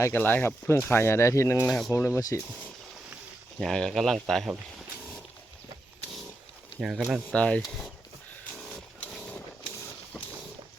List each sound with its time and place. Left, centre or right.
0.0 s speech: left
3.6 s speech: centre
6.7 s speech: centre
7.3 s speech: centre
9.0 s wild animals: centre